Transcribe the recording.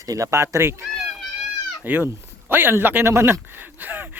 Sila Patrick. Ayun. Ay, ang laki naman ng.